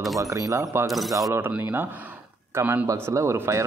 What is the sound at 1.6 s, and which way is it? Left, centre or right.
A man's voice, right.